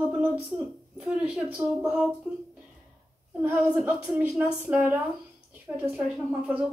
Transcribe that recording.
Benutzen, würde ich jetzt so behaupten. Meine Haare sind noch ziemlich nass leider. Ich werde jetzt gleich nochmal versuchen.